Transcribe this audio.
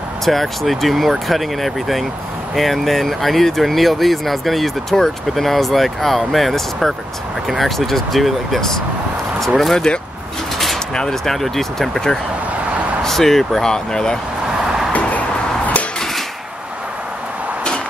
to actually do more cutting and everything. And then I needed to anneal these, and I was going to use the torch, but then I was like, oh man, this is perfect. I can actually just do it like this. So what I'm going to do, now that it's down to a decent temperature, super hot in there though.